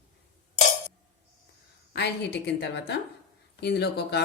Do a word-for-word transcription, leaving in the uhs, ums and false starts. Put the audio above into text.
Oil heat ఎక్కిన తర్వాత ఇందులో ఒక.